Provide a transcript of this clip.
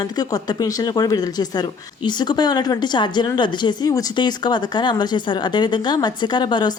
మందికి కొత్త పెన్షన్లు కూడా విడుదల చేశారు. ఇసుకపై ఉన్నటువంటి ఛార్జీలను రద్దు చేసి ఉచిత ఇసుక పథకాన్ని అమలు చేశారు. అదేవిధంగా మత్స్యకార భరోసా.